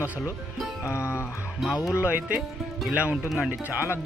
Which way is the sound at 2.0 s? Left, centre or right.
Centre.